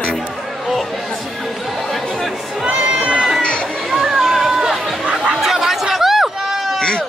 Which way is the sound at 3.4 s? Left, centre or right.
Left.